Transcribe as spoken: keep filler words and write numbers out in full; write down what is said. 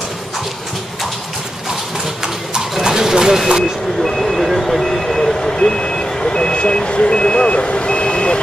בדיוק אנחנו מספיק והם מגיעים עם הרכבים, וחמישה ניסיון למעלה.